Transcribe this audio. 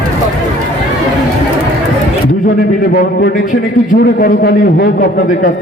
দুজনে মিলে বরণ করে নিচ্ছেন। একটু জোরে করতালি হোক আপনাদের কাছ।